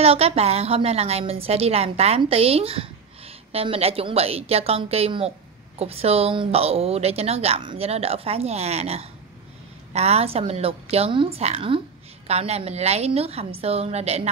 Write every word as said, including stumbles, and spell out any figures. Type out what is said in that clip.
Hello các bạn, hôm nay là ngày mình sẽ đi làm tám tiếng. Nên mình đã chuẩn bị cho con Ki một cục xương bự để cho nó gặm, cho nó đỡ phá nhà nè. Đó, xong mình luộc trứng sẵn. Còn này mình lấy nước hầm xương ra để nấu.